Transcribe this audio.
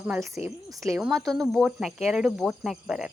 Sleeve ಮತ್ತೊಂದು boat neck, ಎರಡು boat neck ಬರುತ್ತೆ.